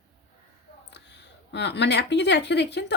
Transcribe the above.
মানে আপনি যদি আজকে দেখছেন তো।